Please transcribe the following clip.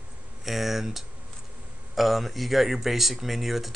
And you got your basic menu at the